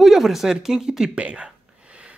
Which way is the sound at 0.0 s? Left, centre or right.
Centre.